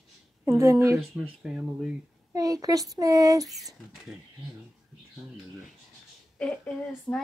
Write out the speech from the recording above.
And then Merry Christmas, family. Merry Christmas. Okay, what time is it? It is 9.